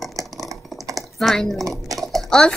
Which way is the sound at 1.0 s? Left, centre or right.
Centre.